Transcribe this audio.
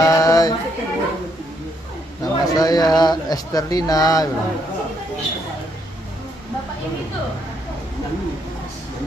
Hai. Nama saya Esterlina. Bapak ini tuh.